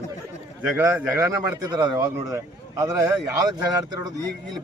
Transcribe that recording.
ಜಗಳನ ಮಾಡ್ತಿದ್ರು ಅದು ಯಾವಾಗ ನೋಡಿದ್ರೆ. ಆದ್ರೆ ಯಾವ್ದಕ್ಕೆ ಜಗಳ ಆಡ್ತಿರೋದು ಈಗ ಇಲ್ಲಿ.